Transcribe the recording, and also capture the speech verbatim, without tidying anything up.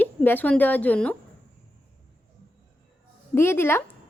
বেসন দেওয়ার জন্য। দিয়ে দিলাম।